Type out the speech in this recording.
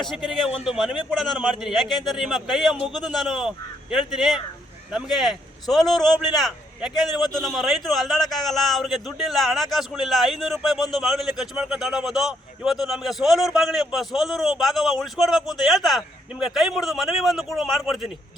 ಶಾಸಕರಿಗೆ ಒಂದು ಮನವಿ ಕೂಡ ನಾನು ಮಾಡ್ತೀನಿ. ಯಾಕೆಂದ್ರೆ ನಿಮ್ಮ ಕೈಯ ಮುಗಿದು ನಾನು ಹೇಳ್ತೀನಿ, ನಮಗೆ ಸೋಲೂರು ಹೋಬ್ಳಿನ, ಯಾಕೆಂದ್ರೆ ಇವತ್ತು ನಮ್ಮ ರೈತರು ಅಲ್ದಾಡಕ್ಕಾಗಲ್ಲ, ಅವ್ರಿಗೆ ದುಡ್ಡಿಲ್ಲ, ಹಣಕಾಸುಗಳಿಲ್ಲ. 500 ರೂಪಾಯಿ ಬಂದು ಮಾಗಡಿಯಲ್ಲಿ ಖರ್ಚು ಮಾಡ್ಕೊಂಡು ತಗೊಂಡೋಗ್ಬೋದು. ಇವತ್ತು ನಮಗೆ ಸೋಲೂರು ಭಾಗವ ಉಳಿಸ್ಕೊಡ್ಬೇಕು ಅಂತ ಹೇಳ್ತಾ ನಿಮಗೆ ಕೈ ಮುಡಿದು ಮನವಿ ಒಂದು ಕೂಡ ಮಾಡ್ಕೊಡ್ತೀನಿ.